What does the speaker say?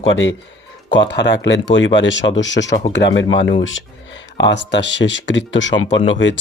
করে কথা রাখলেন পরিবারের সদস্য সহ গ্রামের মানুষ। আজ তার শেষকৃত্য সম্পন্ন হয়েছে।